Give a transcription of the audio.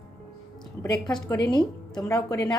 Breakfast করে নিই, তোমরাও করে নাও।